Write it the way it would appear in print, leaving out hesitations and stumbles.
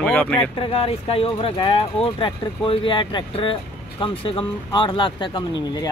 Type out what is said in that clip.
Tractor का इसका यो फर्क है, और ट्रैक्टर कोई भी है ट्रैक्टर कम से कम 8 लाख तक कम नहीं मिल रहा।